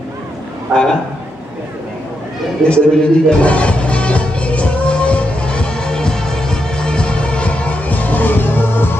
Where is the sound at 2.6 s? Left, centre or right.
Centre.